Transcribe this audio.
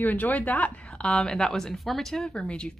You enjoyed that and that was informative or made you